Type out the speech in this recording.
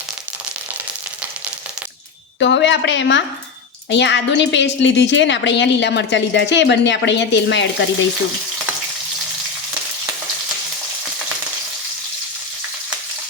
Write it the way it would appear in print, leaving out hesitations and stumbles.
તો હવે આપણે એમાં અહીંયા આદુની પેસ્ટ લીધી છે અને આપણે અહીંયા લીલા મરચાં લીધા છે, એ બંને આપણે અહીંયા તેલમાં એડ કરી દઈશું.